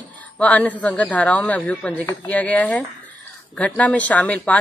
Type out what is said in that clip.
व अन्य सुसंगत धाराओं में अभियोग पंजीकृत किया गया है। घटना में शामिल 5